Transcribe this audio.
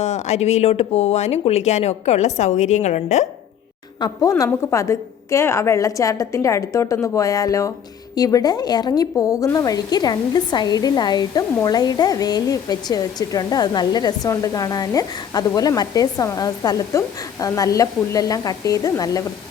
അരുവിയിലോട്ട് പോകാനും കുളിക്കാനും ഒക്കെ ഉള്ള സൗകര്യങ്ങളുണ്ട്. അപ്പോൾ നമുക്ക് പതുക്കെ ആ വെള്ളച്ചാട്ടത്തിന്റെ അടുത്തോട്ടൊന്ന് പോയാലോ. ഇവിടെ ഇറങ്ങി പോകുന്ന വഴിക്ക് രണ്ട് സൈഡിലായിട്ട് മുളയുടെ വേലി വെച്ചിട്ടുണ്ട്. അത് നല്ല രസമുണ്ട് കാണാൻ. അതുപോലെ മറ്റേ സ്ഥലത്തും നല്ല പുല്ലെല്ലാം കട്ട് ചെയ്ത് നല്ല